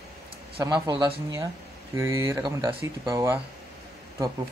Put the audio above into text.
Sama voltasenya direkomendasi di bawah 20.